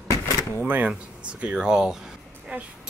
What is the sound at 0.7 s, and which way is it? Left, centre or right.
Speech, right.